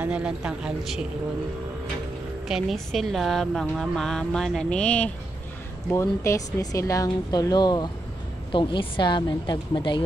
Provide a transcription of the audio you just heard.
Na lang tang alchi ron. Kani sila mga mama na ni. Buntes ni silang tulo. Tong isa mantag madayon.